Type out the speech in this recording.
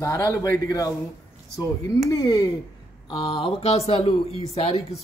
దారాలు బయటికి రావు. సో ఇన్ని అవకాశాలు ఈ శారీకి.